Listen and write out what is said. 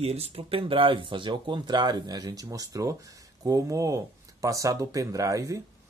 Eles para o pendrive, fazer ao contrário, né? A gente mostrou como passar do pendrive.